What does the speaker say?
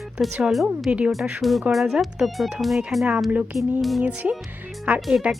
তো চলো ভিডিওটা শুরু করা যাক। তো প্রথমে এখানে আমলকি নিয়ে নিয়েছি, আর এটাকে